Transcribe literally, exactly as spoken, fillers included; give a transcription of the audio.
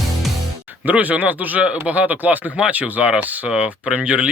Друзі, у нас дуже багато класних матчів зараз е, в.